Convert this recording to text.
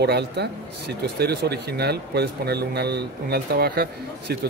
Por alta. Si tu estéreo es original, puedes ponerle una alta baja. Si tu